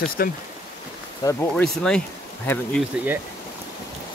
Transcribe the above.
System that I bought recently. I haven't used it yet.